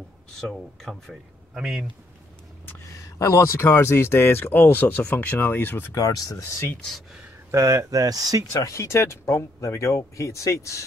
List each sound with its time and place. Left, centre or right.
0.4 s speech: centre
1.5 s speech: centre
3.2 s speech: left
5.9 s speech: left
7.5 s speech: right
8.5 s speech: left